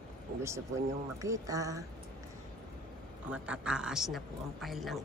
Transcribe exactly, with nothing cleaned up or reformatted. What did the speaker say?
Kung gusto po niyong makita, matataas na po ang pile ng